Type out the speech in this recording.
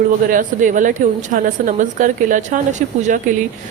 वगैरे असं देवाला ठेवून छान असं नमस्कार केला, छान अशी पूजा केली.